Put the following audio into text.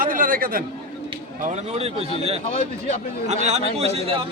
দিলে রেখে দেন। আমি ওটাই কইছি যে আমি কইছি যে।